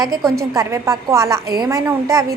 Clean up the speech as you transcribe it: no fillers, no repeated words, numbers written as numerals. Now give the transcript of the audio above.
అలాగే కొంచెం కరివేపాకు అలా ఏమైనా ఉంటే అవి.